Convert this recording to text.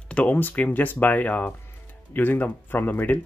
to the home screen just by using them from the middle.